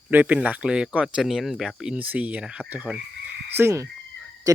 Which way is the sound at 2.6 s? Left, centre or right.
Right.